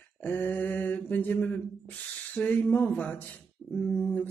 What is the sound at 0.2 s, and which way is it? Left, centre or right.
Mantra, left.